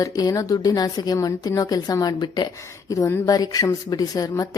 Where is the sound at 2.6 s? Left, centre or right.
Left.